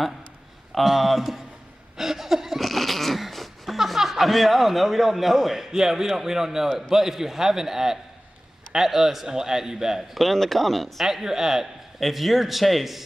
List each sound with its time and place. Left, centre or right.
0.7 s speech: centre
2.0 s a sound: centre
2.6 s cat: centre
3.7 s speech: centre
10.1 s a man's voice: centre
11.1 s speech: centre
12.0 s a man's voice: centre